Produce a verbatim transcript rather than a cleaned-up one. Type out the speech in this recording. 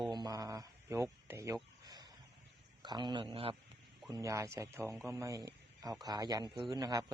มายกแต่ยก ครั้งหนึ่งนะครับ คุณยายแสกทองก็ไม่เอาขายันพื้นนะครับ